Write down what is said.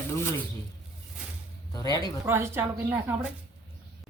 ડુંગળી છે તો રેડી. પ્રોસેસ ચાલુ કરી નાખ આપણે.